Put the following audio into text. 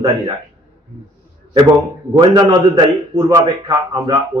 রাখি এবং গোয়েন্দা নজরদারি পূর্বাপেক্ষা আমরা।